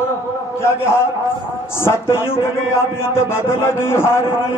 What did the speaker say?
क्या कहा? सतयुग गया बीत बदल गई हर।